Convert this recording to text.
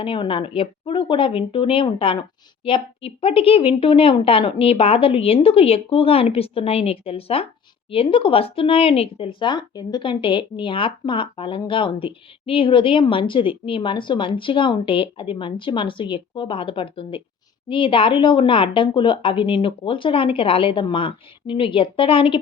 ఉన్నాను, ఎప్పుడూ కూడా వింటూనే ఉంటాను, ఇప్పటికీ వింటూనే ఉంటాను. నీ బాధలు ఎందుకు ఎక్కువగా అనిపిస్తున్నాయి నీకు తెలుసా? ఎందుకు వస్తున్నాయో నీకు తెలుసా? ఎందుకంటే నీ ఆత్మ బలంగా ఉంది, నీ హృదయం మంచిది, నీ మనసు మంచిగా ఉంటే అది మంచి మనసు ఎక్కువ బాధపడుతుంది. నీ దారిలో ఉన్న అడ్డంకులు అవి నిన్ను కూల్చడానికి రాలేదమ్మా, నిన్ను ఎత్తడానికి.